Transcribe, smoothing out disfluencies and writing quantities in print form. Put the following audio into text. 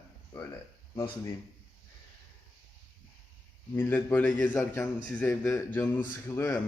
Böyle nasıl diyeyim? Millet böyle gezerken siz evde canınız sıkılıyor ya.